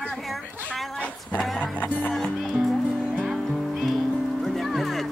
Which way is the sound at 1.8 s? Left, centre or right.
Left.